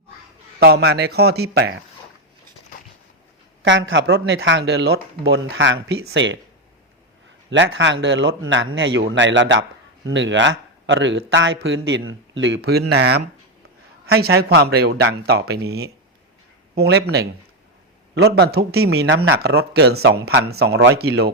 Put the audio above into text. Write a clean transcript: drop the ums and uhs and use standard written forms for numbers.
ต่อมาในข้อที่ 8 การขับรถในทางเดินรถบนทางพิเศษ และทางเดินรถนั้นเนี่ยอยู่ในระดับเหนือหรือใต้พื้นดินหรือพื้นน้ำให้ใช้ความเร็วดังต่อไปนี้ วงเล็บ 1 รถบรรทุกที่มีน้ำหนักรถเกิน 2,200 กิโล